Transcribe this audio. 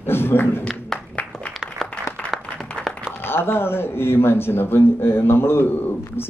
അതാണ് ഈ മനുഷ്യൻ. അപ്പൊ നമ്മള്.